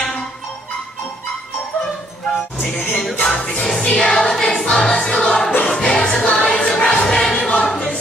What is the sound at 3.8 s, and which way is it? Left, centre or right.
Music, left.